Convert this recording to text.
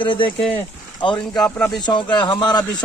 देखें और इनका अपना भी शौक है, हमारा भी।